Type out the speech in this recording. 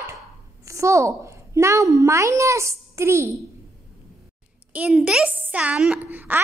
4. Now minus 3. In this sum, I